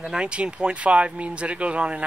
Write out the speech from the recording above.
The 19.5 means that it goes on in